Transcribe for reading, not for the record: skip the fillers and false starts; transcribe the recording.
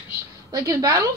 Like, is Battle